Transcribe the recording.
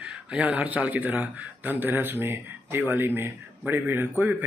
यहाँ हर साल की तरह धनतेरस में, दिवाली में बड़ी भीड़ है। कोई भी।